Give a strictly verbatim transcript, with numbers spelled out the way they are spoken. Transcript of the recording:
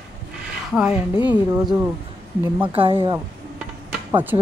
Hi అండి, ఈరోజు నిమ్మకాయ పచ్చడి.